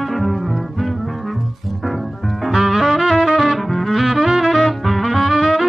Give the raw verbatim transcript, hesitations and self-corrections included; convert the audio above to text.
(no speech)